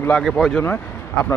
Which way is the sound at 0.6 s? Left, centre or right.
Left.